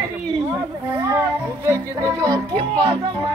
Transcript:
Елки-палки.